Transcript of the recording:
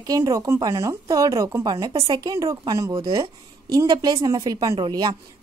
Second ரோக்கும் பண்ணணும், third ரோக்கும் பண்ணணும். இப்போ செகண்ட் ரோக்கு பண்ணும்போது இந்த பிளேஸ் நம்ம ஃபில் பண்ணுறோம் இல்லையா?